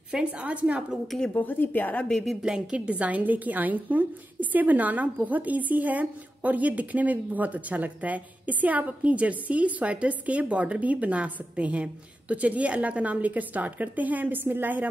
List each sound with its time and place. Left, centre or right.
0.1 s a woman's voice: centre
1.3 s a woman's voice: left
2.4 s a woman's voice: centre; by 14.9 s right